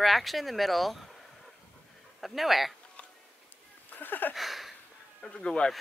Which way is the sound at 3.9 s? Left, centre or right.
Left.